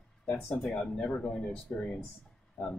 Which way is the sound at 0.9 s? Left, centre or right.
Left.